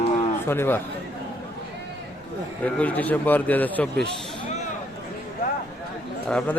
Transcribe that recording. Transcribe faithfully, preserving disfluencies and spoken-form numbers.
শনিবার, একুশ ডিসেম্বর দুই হাজার চব্বিশ। আর আপনাদের।